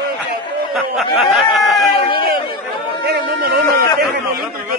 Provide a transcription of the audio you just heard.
Miren, el reportero número 1 de Pénjamo.